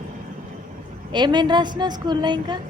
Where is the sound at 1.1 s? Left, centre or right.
Centre.